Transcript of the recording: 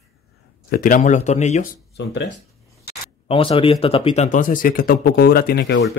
Retiramos los tornillos, son tres. Vamos a abrir esta tapita entonces, si es que está un poco dura tiene que golpear.